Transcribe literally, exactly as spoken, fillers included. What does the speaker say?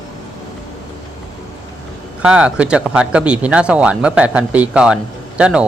ข้าคือจักรพรรดิกระบี่พินาศสวรรค์เมื่อ แปดพัน ปีก่อน เจ้าหนู